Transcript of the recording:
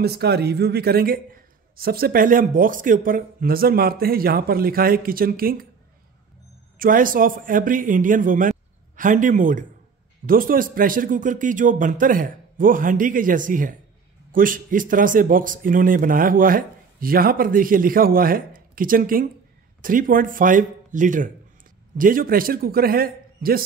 इसका रिव्यू भी करेंगे। सबसे पहले हम बॉक्स के ऊपर नज़र मारते हैं। यहाँ पर लिखा है kitchen king, choice of every Indian women, handi mode. दोस्तों, इस प्रेशर कुकर की जो बनतर है वो हांडी के जैसी है। कुछ इस तरह से बॉक्स इन्होंने बनाया हुआ है। यहाँ पर देखिए लिखा हुआ है kitchen king 3.5 litre. ये जो प्रेशर कुकर है ये